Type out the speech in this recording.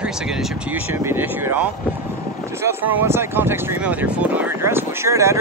So getting it shipped to you shouldn't be an issue at all. Just go to the website, call, text, or email with your full delivery address. We'll share it address.